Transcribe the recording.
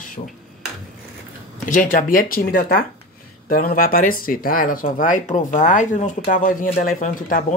Gente, a Bia é tímida, tá? Então ela não vai aparecer, tá? Ela só vai provar e vocês vão escutar a vozinha dela aí falando se tá bom.